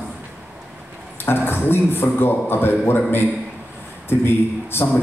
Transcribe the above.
I'd clean forgot about what it meant to be somebody.